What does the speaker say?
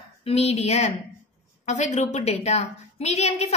Median of a group data. Median కి.